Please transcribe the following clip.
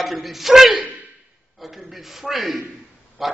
I can be free. I can be free. I